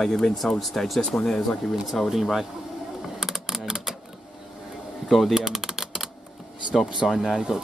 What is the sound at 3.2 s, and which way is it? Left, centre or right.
Mechanisms, centre.